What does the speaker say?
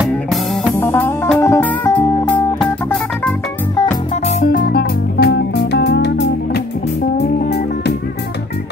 (no speech)